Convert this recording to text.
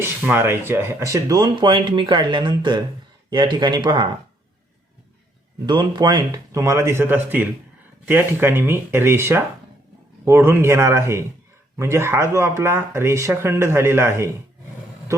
मारायची आहे. असे दोन पॉईंट मी काढल्यानंतर या ठिकाणी पहा, दोन पॉईंट तुम्हाला दिसत असतील, त्या ठिकाणी मी रेषा ओढून घेणार आहे. म्हणजे हा जो आपला रेषाखंड झालेला आहे तो.